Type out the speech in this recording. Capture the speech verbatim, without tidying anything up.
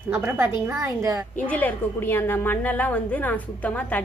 அப்புறம் பார்த்தீங்கன்னா இந்த இஞ்சியில் இருக்கக்கூடிய அந்த மண்ணெல்லாம் வந்து நான் சுத்தமாக தட்டி.